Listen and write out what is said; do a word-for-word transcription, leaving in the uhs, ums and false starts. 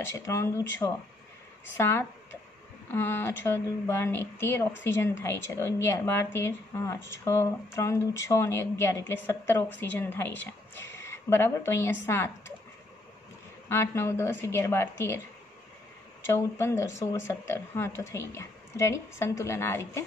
છે. ત્રણ દુ છ, સાત, છ દુ બાર ને એક તેર ઓક્સિજન થાય છે. તો અગિયાર, બાર, તેર, હા, છ, ત્રણ દુ છ અને અગિયાર એટલે સત્તર ઓક્સિજન થાય છે, બરાબર? તો અહીંયા સાત, આઠ, નવ, દસ, અગિયાર, બાર, તેર, ચૌદ, પંદર, સોળ, સત્તર. હા, તો થઈ ગયા. રેડી? સંતુલન આ રીતે.